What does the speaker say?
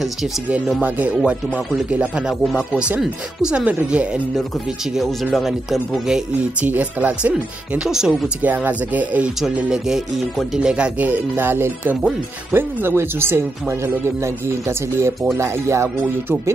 Chiefs ke noma ke waduma kakhulu ke laphana kuMakhosi uSamir ke Nurkovic ke uzolwa neqembu ke iTS Galaxy ngenhloso yokuthi ke angaze ke eyitholele ke inkontileka ke naleli qembu. Wenza kwethu sengiphuma njalo ke mina ngiyintatheli yebhola ya ku YouTube.